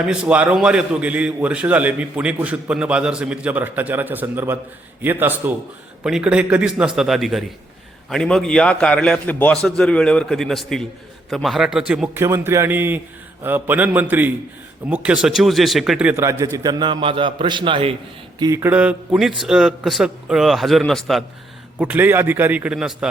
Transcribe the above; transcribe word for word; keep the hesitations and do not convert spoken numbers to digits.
आम्ही वारंवार येतो, गेली वर्ष झाले मी पुणे कृषी उत्पन्न बाजार समितीच्या भ्रष्टाचाराच्या संदर्भात येत असतो, पण इकडे हे कधीच नसतात अधिकारी. आणि मग या कार्यालयातले बॉसच जर वेळेवर कधी नसतील तर महाराष्ट्राचे मुख्यमंत्री आणि अ, पणन मंत्री, मुख्य सचिव जे सेक्रेटरी आहेत राज्याचे, त्यांना माझा प्रश्न आहे की इकडं कुणीच अ, कसं अ, हजर नसतात, कुठलेही अधिकारी इकडे नसतात.